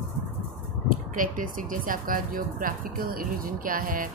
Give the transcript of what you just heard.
Characteristic, जैसे आपका geographical region क्या है।